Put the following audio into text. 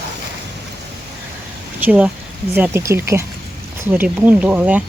Хотіла взяти тільки флорібунду, але